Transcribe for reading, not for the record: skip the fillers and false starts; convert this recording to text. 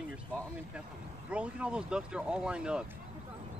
In your spot, I'm gonna cap you. Bro, look at all those ducks. They're all lined up. That's awesome.